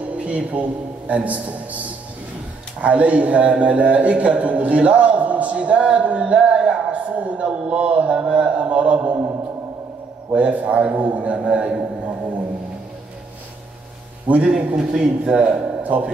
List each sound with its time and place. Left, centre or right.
0.1 s a man's voice: right
10.3 s a man's voice: right
14.2 s a man's voice: right
14.8 s speech: right
15.8 s speech: right